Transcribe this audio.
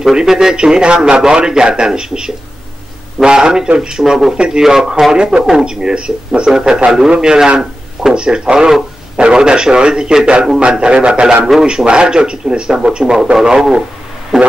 اینطوری بده که این هم وبال گردنش می‌شه. و همینطور که شما گفتید ریاکاری به اوج می‌رسه. مثلا تتلو رو میارن، کنسرت ها رو در واقع در شرایطی که در اون منطقه و قلمروشون و هر جا که تونستن با چماقدارا و اینها.